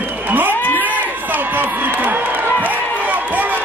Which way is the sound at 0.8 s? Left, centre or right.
Right.